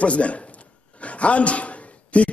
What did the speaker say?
President. And he